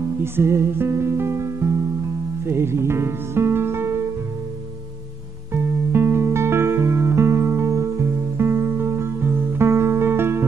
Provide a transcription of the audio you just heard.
Y ser feliz.